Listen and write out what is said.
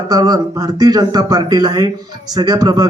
वातावरण भारतीय जनता पार्टीला आहे. सगळ्या प्रभाग.